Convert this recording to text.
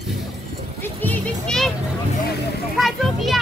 你去，快出去啊！